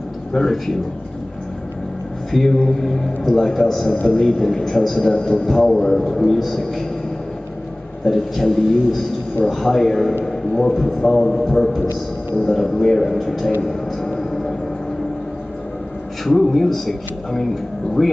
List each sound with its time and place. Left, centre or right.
0.3 s a man's voice: centre
2.3 s a man's voice: centre
8.0 s a man's voice: centre
11.0 s a man's voice: centre
13.6 s a sound: centre
16.3 s a man's voice: centre